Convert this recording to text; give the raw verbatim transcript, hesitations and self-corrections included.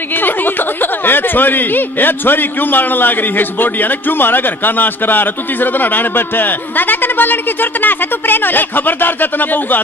ए छोरी, ए छोरी क्यों मारने लाग रही है इस बॉडी ने, क्यों मारा घर का नाश करा रहा तू? तीसरे दिन हटाने बैठे है। दादा तने बोलने की जरूरत ना है, तू प्रेम हो ले। खबरदार जतना बहू का।